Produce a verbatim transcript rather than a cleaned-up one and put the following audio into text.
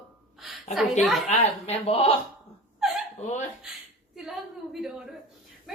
ไอ้กูเก่งของอ้ายแม่นบอ โอ้ย ที่แรกดูวิดีโอด้วย